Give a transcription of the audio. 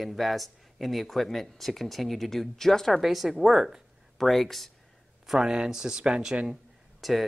Invest in the equipment to continue to do just our basic work, brakes, front end, suspension, to